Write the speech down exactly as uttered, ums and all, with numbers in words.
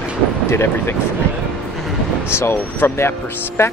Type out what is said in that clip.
did everything for me. So from that perspective,